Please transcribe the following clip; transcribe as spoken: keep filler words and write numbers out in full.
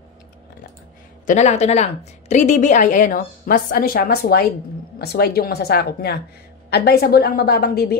Ito na lang, ito na lang. three D B I, ayan oh. Mas ano siya, mas wide. Mas wide yung masasakop niya. Advisable ang mababang D B